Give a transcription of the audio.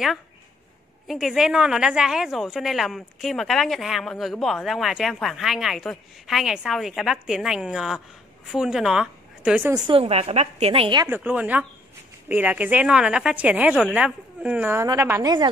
Nhá. Nhưng cái rễ non nó đã ra hết rồi, cho nên là khi mà các bác nhận hàng mọi người cứ bỏ ra ngoài cho em khoảng 2 ngày thôi. 2 ngày sau thì các bác tiến hành phun cho nó, tưới sương sương và các bác tiến hành ghép được luôn nhá. Vì là cái rễ non nó đã phát triển hết rồi, nó đã bắn hết ra.